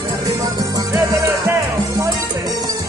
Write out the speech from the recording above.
Ese deseo, ¿cómo dice?